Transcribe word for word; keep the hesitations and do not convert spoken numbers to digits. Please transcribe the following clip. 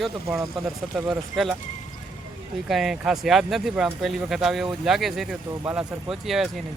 ગયો તો પણ પંદર સત્તર વર્ષ પહેલાં, તો એ કાંઈ ખાસ યાદ નથી, પણ આમ પહેલી વખત આવે એવું જ લાગે છે. તો બાલાસર પહોંચી આવ્યા છીએ અને.